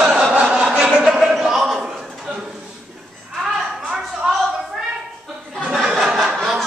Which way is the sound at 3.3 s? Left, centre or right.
Centre.